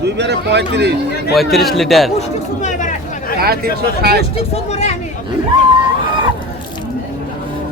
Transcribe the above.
দুইবারে 35। 35 লিটার। 360।